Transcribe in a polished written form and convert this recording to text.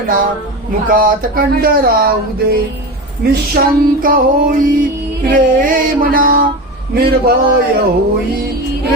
मुखात कंड राहू दे. निशंक होई रे मना, निर्भय होई.